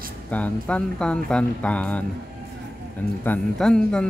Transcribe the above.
Tan tan tan tan tan. Tan tan tan tan.